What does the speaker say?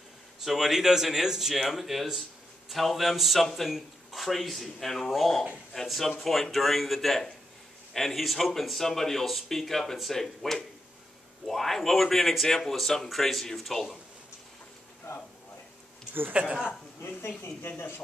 So what he does in his gym is tell them something crazy and wrong at some point during the day. And he's hoping somebody will speak up and say, wait, why? What would be an example of something crazy you've told them? Oh, boy. You think he did this